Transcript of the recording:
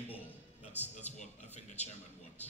That's what I think the chairman wants.